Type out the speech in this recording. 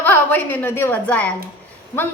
भाऊ बहिणीनं दिवस जायला. मग.